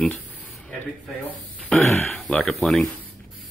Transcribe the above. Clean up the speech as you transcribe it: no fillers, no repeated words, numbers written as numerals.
Epic fail. Lack of plenty.